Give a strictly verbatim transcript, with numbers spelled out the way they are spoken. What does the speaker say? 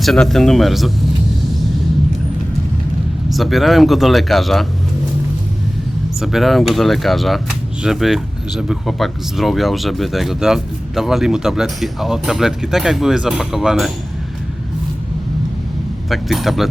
Na ten numer. Z- Zabierałem go do lekarza. Zabierałem go do lekarza, żeby, żeby chłopak zdrowiał, żeby tego. Da, dawali mu tabletki, a o tabletki tak jak były zapakowane, tak tych tabletek.